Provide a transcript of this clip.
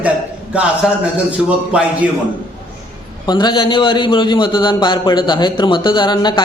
का असा नगरसेवक पाहिजे म्हणून. 15 जानेवारी रोजी मतदान पार पडत आहे, तर मतदारांना काय?